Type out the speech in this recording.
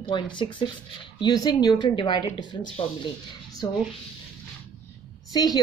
0.66 using Newton divided difference formulae. So see here.